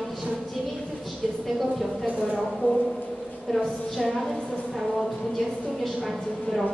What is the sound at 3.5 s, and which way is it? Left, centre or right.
A woman's voice, centre.